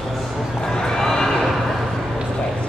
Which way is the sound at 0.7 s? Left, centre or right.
Centre.